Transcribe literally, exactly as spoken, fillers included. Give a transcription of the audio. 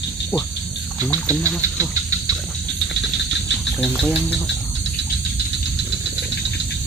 Wah, ini kena Mas Bro. Goyang-goyang dia Mas Bro.